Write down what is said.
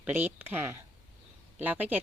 ลิตรค่ะ เราก็จะ